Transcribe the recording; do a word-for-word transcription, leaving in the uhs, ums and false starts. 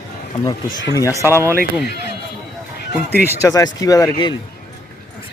আমরা একটু শুনি। আসসালামু আলাইকুম। উনত্রিশ চাচা, আজ কি বাজার গেল?